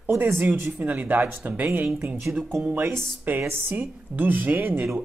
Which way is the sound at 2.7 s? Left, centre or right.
Right.